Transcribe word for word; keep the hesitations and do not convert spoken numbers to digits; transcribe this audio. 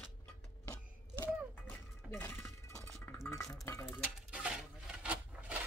بیا.